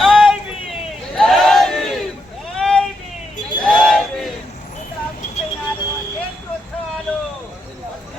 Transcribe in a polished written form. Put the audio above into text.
జై భీమ్! జై భీమ్! జై భీమ్! 134వ జయంతి ఉత్సవాలు.